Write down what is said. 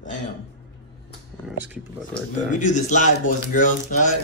Damn. Let's keep it like right there. We do this live, boys and girls. All right?